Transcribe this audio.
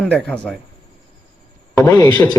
দেখা যায়। সময় এসেছে।